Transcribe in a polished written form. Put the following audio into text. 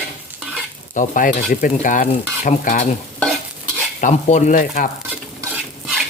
ต่อไปก็สิเป็นการทำการ ตำป่นเลยครับ